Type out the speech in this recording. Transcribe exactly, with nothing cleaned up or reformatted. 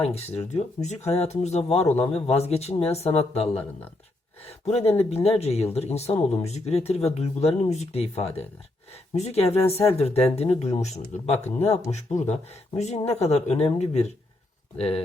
Hangisidir diyor. Müzik hayatımızda var olan ve vazgeçilmeyen sanat dallarındandır. Bu nedenle binlerce yıldır insanoğlu müzik üretir ve duygularını müzikle ifade eder. Müzik evrenseldir dendiğini duymuşsunuzdur. Bakın ne yapmış burada? Müziğin ne kadar önemli bir e,